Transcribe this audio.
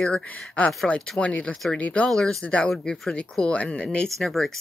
For like $20 to $30, that would be pretty cool. And Nate's never